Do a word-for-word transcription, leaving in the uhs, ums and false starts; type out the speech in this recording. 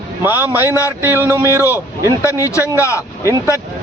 మా మైనార్టీలను మీరు ఇంత నీచంగా, ఇంత.